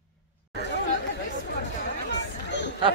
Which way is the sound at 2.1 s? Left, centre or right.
Left.